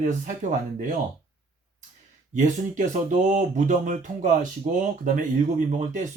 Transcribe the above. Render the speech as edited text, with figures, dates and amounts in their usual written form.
대해서 살펴봤는데요. 예수님께서도 무덤을 통과하시고 그 다음에 일곱 인봉을 뗄 수